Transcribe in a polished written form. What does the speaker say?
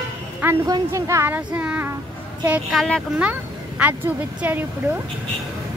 అందుగురించి ఇంకా ఆలోచన చేయలేకుండా అది చూపించారు ఇప్పుడు.